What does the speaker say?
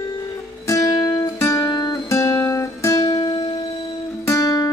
(no speech)